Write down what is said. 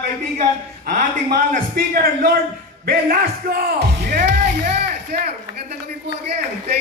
Kaibigan, ang ating mahal na speaker, Lord Velasco! Yeah, sir! Magandang gabi po again.